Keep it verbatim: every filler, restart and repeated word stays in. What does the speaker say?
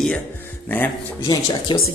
Né? Gente, aqui é o seguinte.